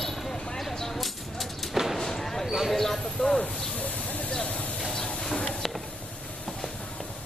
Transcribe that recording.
មានណាទទួល។